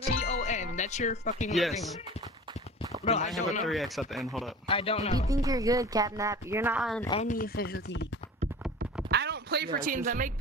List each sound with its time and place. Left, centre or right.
0.0 s music: left
1.5 s speech: centre
3.1 s speech: left
3.6 s speech: centre
4.6 s speech: left
5.3 s speech: centre
7.1 s speech: left
9.1 s a sound: right